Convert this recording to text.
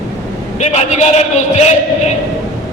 మేము అధికారానికి వస్తే.